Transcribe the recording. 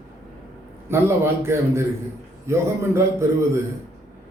நல்ல வாழ்க்கை வந்திருக்கு. யோகம் என்றால் பெறுவது.